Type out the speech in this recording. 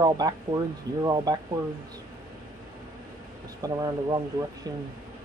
All backwards, you're all backwards. I spun around the wrong direction.